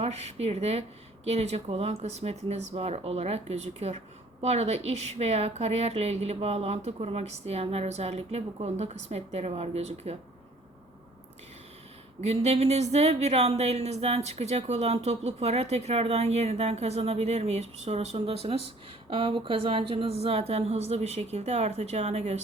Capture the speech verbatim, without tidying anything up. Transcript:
Bir de gelecek olan kısmetiniz var olarak gözüküyor. Bu arada iş veya kariyerle ilgili bağlantı kurmak isteyenler özellikle bu konuda kısmetleri var gözüküyor. Gündeminizde bir anda elinizden çıkacak olan toplu para tekrardan yeniden kazanabilir miyiz sorusundasınız. Ama bu kazancınız zaten hızlı bir şekilde artacağını gösteriyor.